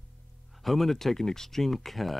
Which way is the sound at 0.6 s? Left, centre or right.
Centre.